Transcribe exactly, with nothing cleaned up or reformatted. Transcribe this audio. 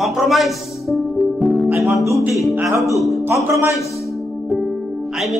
Compromise. I'm on duty. I have to compromise. I'm in.